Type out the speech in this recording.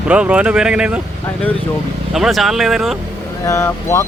ബ്രോന്റെ പേരെങ്ങനെയായിരുന്നു? എന്റെ പേര് ജോബി. നമ്മുടെ ചാനൽ ഏതായിരുന്നു? വാക്ക്.